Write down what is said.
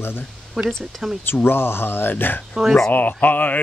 Leather. What is it? Tell me. It's rawhide. Well, rawhide.